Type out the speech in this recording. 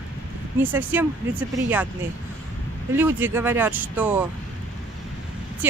Не совсем лицеприятный. Люди говорят, что те,